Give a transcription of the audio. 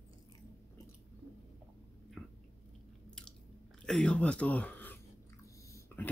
Hey, yo, vato.